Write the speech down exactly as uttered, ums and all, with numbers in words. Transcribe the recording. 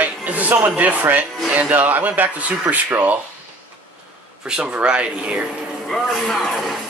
This is someone different, and uh, I went back to Super Skrull for some variety here. Learn now.